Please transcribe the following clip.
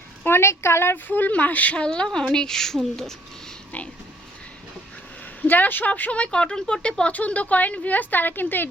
অনেক কালারফুল, মাশাআল্লাহ অনেক সুন্দর। যারা সব সময় কটন পরতে পছন্দ করেন ভিউয়ার্স, তারা কিন্তু এই